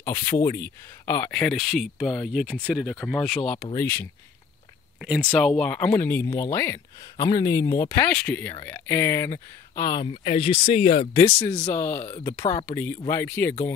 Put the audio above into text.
Or 40 head of sheep. You're considered a commercial operation. And so I'm going to need more land. I'm going to need more pasture area. And as you see, this is the property right here going.